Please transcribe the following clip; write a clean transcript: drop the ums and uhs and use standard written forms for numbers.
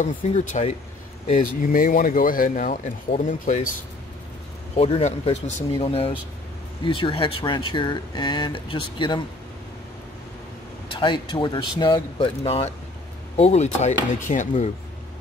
Them finger tight is you may want to go ahead now and hold them in place. Hold your nut in place with some needle nose. Use your hex wrench here and just get them tight to where they're snug but not overly tight and they can't move.